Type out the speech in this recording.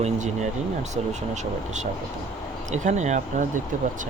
Engineering and সলিউশনে সবাইকে স্বাগত। এখানে আপনারা দেখতে পাচ্ছেন।